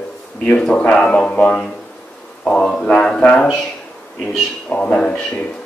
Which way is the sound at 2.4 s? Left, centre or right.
Centre.